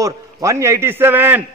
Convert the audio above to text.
187.